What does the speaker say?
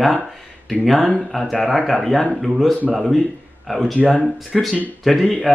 Dengan cara kalian lulus melalui ujian skripsi. Jadi